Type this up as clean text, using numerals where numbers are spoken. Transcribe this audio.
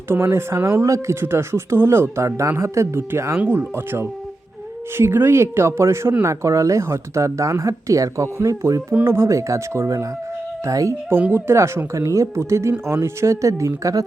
বর্তমানে সানাউল্লাহ কিছুটা সুস্থ হলেও তার ডান হাতের দুটি আঙ্গুল অচল। শীঘ্রই একটি অপারেশন না করালে হয়তো তার ডান হাতটি আর কখনোই পরিপূর্ণভাবে কাজ করবে না। তাই পঙ্গুত্বের আশঙ্কা নিয়ে প্রতিদিন অনিশ্চয়তায় দিন কাটাচ্ছে।